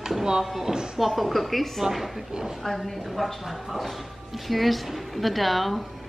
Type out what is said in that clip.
Waffles. Waffle cookies. Waffle cookies. I need to watch my posture. Here's the dough.